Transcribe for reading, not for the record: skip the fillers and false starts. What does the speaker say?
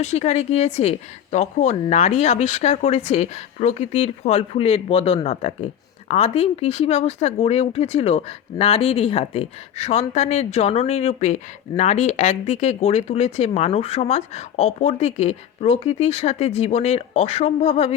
শিকারে গিয়েছে, তখন নারী আবিষ্কার করেছে প্রকৃতির ফল ফুলের বদান্যতাকে। আদিম কৃষি ব্যবস্থা গড়ে উঠেছিল নারীরই হাতে। সন্তানের জননী রূপে নারী একদিকে গড়ে তুলেছে মানব সমাজ, অপরদিকে প্রকৃতির সাথে জীবনের অসম্ভাবী।